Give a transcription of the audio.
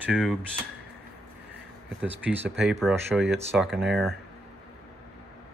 Tubes. Get this piece of paper, I'll show you it's sucking air.